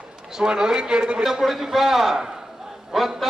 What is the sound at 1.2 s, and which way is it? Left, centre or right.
A man's voice, centre.